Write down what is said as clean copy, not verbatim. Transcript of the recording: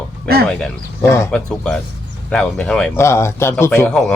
ไปฮานอยกัน เออ วันศุกร์ก็ลาวไปฮานอย จันทร์พุธศุกร์ ต้องไปเฮา